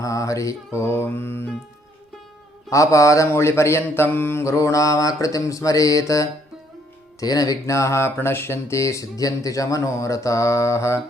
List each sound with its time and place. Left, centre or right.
0.0 s speech: left
2.6 s speech: left